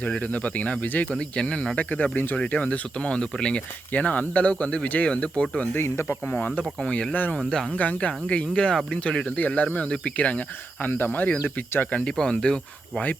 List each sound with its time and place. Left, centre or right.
0.0 s speech: left
5.7 s speech: left
6.3 s speech: left
12.0 s speech: centre